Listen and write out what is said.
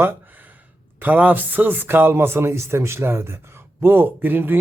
Tarafsız kalmasını istemişlerdi. Bu Birinci Dünya